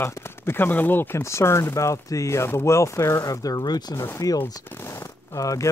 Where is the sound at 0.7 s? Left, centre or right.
Left.